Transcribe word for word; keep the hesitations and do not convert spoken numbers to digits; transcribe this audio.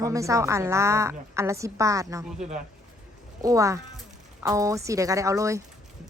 ไม่เศร้าอันละอันละสิบบาทเนาะ อ้วเอาสีใดก็ได้เอาเลย